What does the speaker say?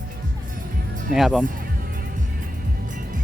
นี่ครับผม